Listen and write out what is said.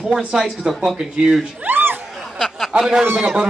Porn sites because they're fucking huge. I've been heard it's like a butter.